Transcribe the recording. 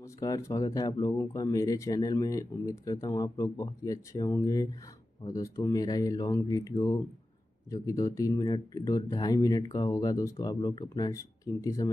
नमस्कार, स्वागत है आप लोगों का मेरे चैनल में। उम्मीद करता हूँ आप लोग बहुत ही अच्छे होंगे। और दोस्तों मेरा ये लॉन्ग वीडियो जो कि 2-3 मिनट, 2-2.5 मिनट का होगा दोस्तों, आप लोग अपना कीमती समय।